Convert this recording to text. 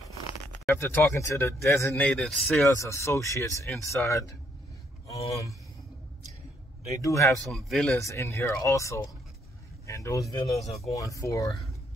After talking to the designated sales associates inside, they do have some villas in here also, and those villas are going for